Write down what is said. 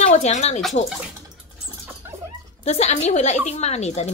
那我怎样让你出？等下阿咪回来一定骂你的。你。